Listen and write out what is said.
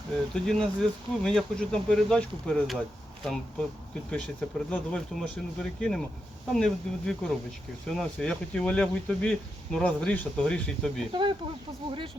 Тоді на зв'язку, я хочу там передачку передати. Там підпишеться передача, давай в ту машину перекинемо. Там не дві коробочки, все на все. Я хотів Олегу і тобі, ну раз Гріша, то Гріша і тобі. Давай я позву Гришу.